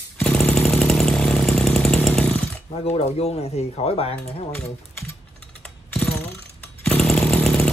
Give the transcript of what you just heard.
Magu đầu vuông này thì khỏi bàn rồi hả mọi người. Ngon lắm.